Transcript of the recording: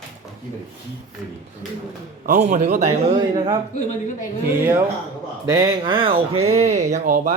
ขี้ไปขี้ไปดิ เอามาถึงก็แตกเลยนะครับ เฮ้ยมาถึงก็แตกเลย เขียว แดงโอเค ยังออกบ้าง